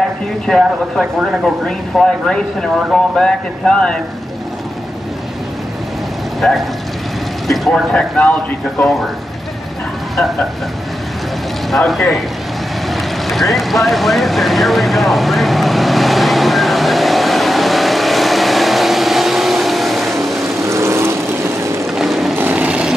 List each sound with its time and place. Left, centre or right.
0.5 s speech: centre
6.4 s speech: centre
7.9 s speech: centre
11.7 s speech: centre
12.9 s boat: centre
20.4 s vehicle: right
21.9 s boat: centre
22.3 s vehicle: right